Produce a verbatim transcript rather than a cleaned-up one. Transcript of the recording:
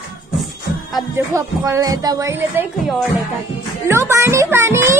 अब देखो अब कौन लेता है, वही लेता है कोई और लेता है। लो पानी पानी।